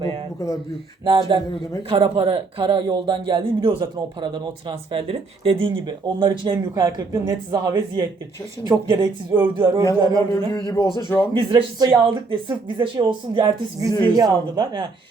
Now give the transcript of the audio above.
Yani. Bu kadar büyük Nereden şeyleri ödemek. Kara para, kara yoldan geldiğini biliyor zaten o paraların, o transferlerin. Dediğin gibi onlar için en büyük hayal kırıklığı net Zaha ve Ziyech'tir. Kesinlikle. Çok gereksiz övdüler, övdüler, Yani onların övdüler. övdüğü gibi olsa şu an Biz Rashica'yı aldık diye sırf bize şey olsun diye ertesi gün Ziyech'i Ziyech'i aldılar. Yani.